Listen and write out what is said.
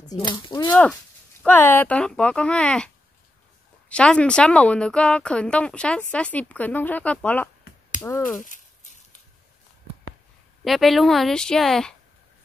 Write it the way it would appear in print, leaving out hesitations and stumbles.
Ui ơi, có tao bỏ con ha. Sáng sáng màu nữa có khẩn đông, sáng sáng xịp khẩn đông sáng có bỏ lọ. Ừ. Để bây luôn rồi xe.